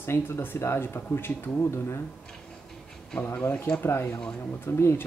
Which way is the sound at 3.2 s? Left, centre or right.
Left.